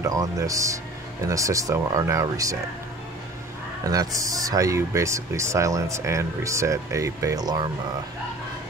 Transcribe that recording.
On this in the system are now reset. And that's how you basically silence and reset a Bay Alarm.